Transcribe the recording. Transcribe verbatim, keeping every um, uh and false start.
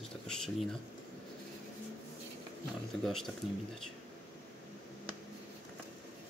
Jest taka szczelina, no, ale tego aż tak nie widać.